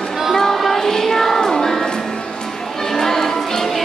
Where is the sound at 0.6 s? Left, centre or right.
Centre.